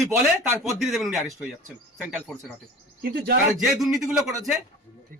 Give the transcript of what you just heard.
বলে তারপর দিনে দেবেন উনি অ্যারেস্ট হয়ে যাচ্ছেন সেন্ট্রাল ফোর্সের হাতে। কিন্তু যারা কারণ যে দুর্নীতিগুলো করেছে।